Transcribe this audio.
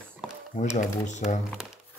Мойжа буса.